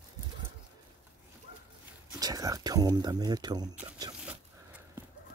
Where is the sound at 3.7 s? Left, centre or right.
Centre.